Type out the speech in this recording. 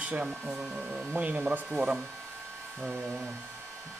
Мыльным раствором.